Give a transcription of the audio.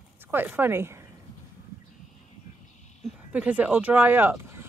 It's quite funny because it'll dry up.